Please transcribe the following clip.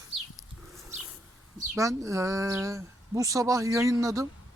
Ben bu sabah yayınladım.